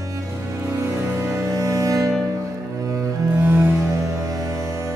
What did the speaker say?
(no speech)